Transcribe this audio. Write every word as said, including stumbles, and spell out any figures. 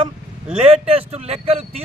Latest లెక్కలు.